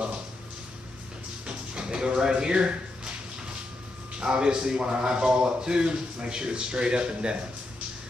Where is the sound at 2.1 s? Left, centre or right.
Centre.